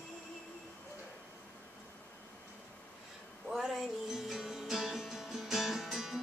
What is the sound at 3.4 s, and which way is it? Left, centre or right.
Music, centre.